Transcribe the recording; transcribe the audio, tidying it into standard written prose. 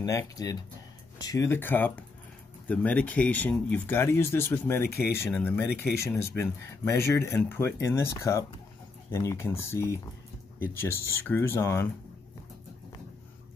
Connected to the cup. The medication, you've got to use this with medication, and the medication has been measured and put in this cup. Then you can see it just screws on.